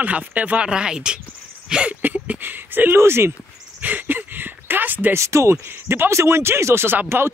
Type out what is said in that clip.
Have ever ride. Say, lose him. Cast the stone. The Bible says when Jesus was about